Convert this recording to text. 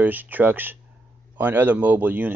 Trucks, or on other mobile units.